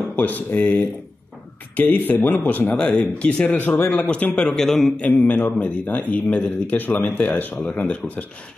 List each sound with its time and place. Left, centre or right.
0.1 s a man's voice: left
3.4 s a man's voice: left
4.5 s a man's voice: centre
4.9 s a man's voice: left